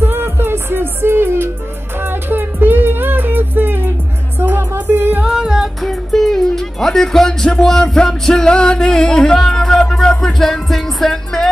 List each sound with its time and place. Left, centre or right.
0.0 s music: right
5.2 s singing: centre
5.8 s music: centre